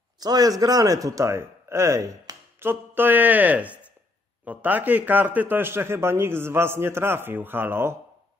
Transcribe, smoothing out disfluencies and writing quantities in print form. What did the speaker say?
Co jest grane tutaj? Ej, co to jest? No takiej karty to jeszcze chyba nikt z was nie trafił, halo?